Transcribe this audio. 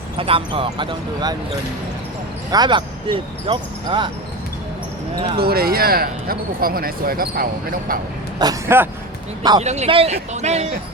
ถ้าดำออกก็ต้องดูว่ามันเดิน แล้วแบบจีบยก ต้องดูเลยเฮียถ้าผู้ปกครองคนไหนสวยก็เป่าไม่ต้องเป่า เป่า ต้องเล็ง ไม่ ต้น ไม่